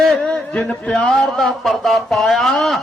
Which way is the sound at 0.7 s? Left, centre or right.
Centre.